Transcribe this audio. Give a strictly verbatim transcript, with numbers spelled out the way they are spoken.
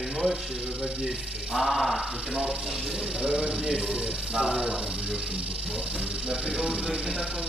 Ночи, жажда действия. А, Жажда действия. Da. Даешь им.